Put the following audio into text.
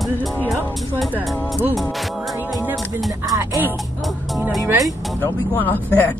Yep, just like that. Boom. You ain't never been in the IA. You know, you ready? Don't be going off fast.